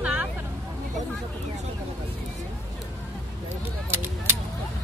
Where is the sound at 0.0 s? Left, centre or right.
Centre.